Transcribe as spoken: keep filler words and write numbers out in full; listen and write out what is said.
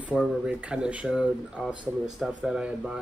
Before, where we kind of showed off some of the stuff that I had bought.